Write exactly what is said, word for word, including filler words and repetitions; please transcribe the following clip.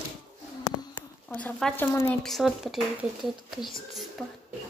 O să facem un episod pregătit că este spart.